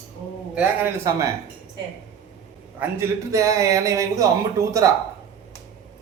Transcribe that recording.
ஓ. தேங்காய் எண்ணெயில் சம. சரி. 5 லிட்டர் தேங்காய் எண்ணெய் வாங்கி கொடுத்து அம்பிட்டு ஊத்துறா.